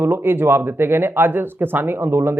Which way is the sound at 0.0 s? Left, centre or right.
Right.